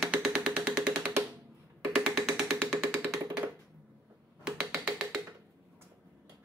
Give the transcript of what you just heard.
(no speech)